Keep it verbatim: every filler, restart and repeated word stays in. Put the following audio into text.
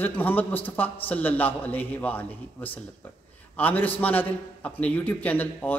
हज़रत मोहम्मद मुस्तफ़ा सल्लल्लाहु अलैहि वसल्लम पर। आमिर उस्मान आदिल अपने यूट्यूब चैनल और।